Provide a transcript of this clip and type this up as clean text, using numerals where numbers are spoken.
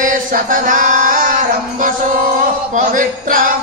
शतधारं वसो पवित्रं।